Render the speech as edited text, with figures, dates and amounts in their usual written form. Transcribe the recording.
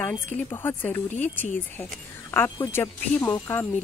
Plants के लिए बहुत ज़रूरी चीज़ है। आपको जब भी मौका मिले।